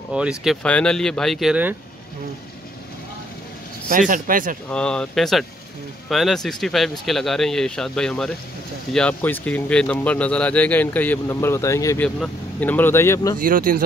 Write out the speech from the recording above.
और इसके फाइनल ये भाई कह रहे हैं 65। हाँ 65 फाइनल 65 इसके लगा रहे हैं ये इरशाद भाई हमारे। अच्छा। ये आपको स्क्रीन पे नंबर नज़र आ जाएगा इनका, ये नंबर बताएंगे अभी अपना, ये नंबर बताइए अपना। 0300।